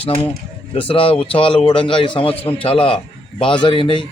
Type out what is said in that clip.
దసరా ఉత్సవాలు కూడా ఈ సంవత్సరం చాలా బాగా జరిగినాయి.